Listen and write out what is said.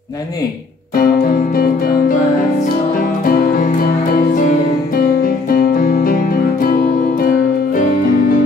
Nyanyi. Abang tukang bakso.